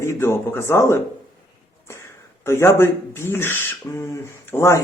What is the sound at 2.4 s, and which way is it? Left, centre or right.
Speech, left.